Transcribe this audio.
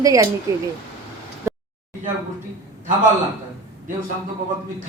यांनी केले. ज्या गोष्टी थांबायला लागतात. देव सांगतो, बाबा तुम्ही.